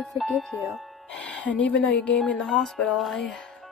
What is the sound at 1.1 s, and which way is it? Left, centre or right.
Speech, left.